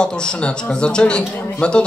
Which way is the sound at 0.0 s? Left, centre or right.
Centre.